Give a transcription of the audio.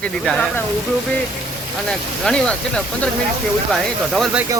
દીધા. આપણે ઊભી ઊભી અને ઘણી વાર, કેટલા 15 મિનિટથી ઊભા હે. તો ધવલભાઈ કે.